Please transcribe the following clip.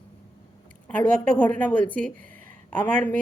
আরও একটা ঘটনা বলছি। আমার মেয়ে।